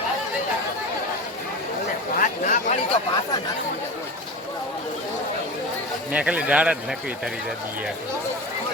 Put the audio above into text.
ભાત ના પાડી તો પાછા નાખી. મેં ખાલી દાળ જ નકવી તારી દાદી યાર.